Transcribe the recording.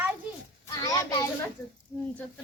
આયા.